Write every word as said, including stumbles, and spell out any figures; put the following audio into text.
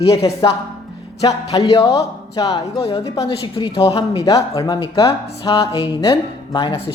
이해됐어? 자, 달려. 자, 이거 연립방정식 둘이 더합니다. 얼마입니까? 사 에이는 마이너스.